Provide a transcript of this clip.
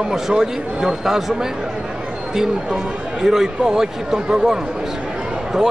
Όμως όλοι γιορτάζουμε τον ηρωικό όχι των προγόνων μας. Το